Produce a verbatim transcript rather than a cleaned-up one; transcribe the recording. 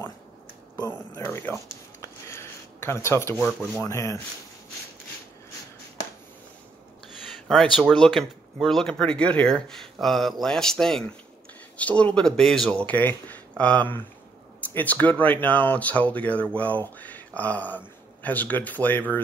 Boom, there we go. Kind of tough to work with one hand. All right, so we're looking we're looking pretty good here. Uh, last thing, just a little bit of basil, okay? Um, it's good right now. It's held together well. Uh, has a good flavor.